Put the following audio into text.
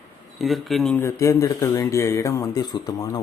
இதற்கு நீங்கள் தேர்ந்தெடுக்க வேண்டிய இடம் சுத்தமான